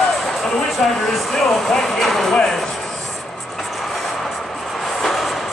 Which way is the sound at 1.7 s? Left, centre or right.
Centre.